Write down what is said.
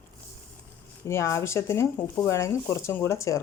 ഇനി ആവശ്യത്തിന് ഉപ്പ് വേണമെങ്കിൽ കുറച്ചും കൂടെ ചേർക്കാം.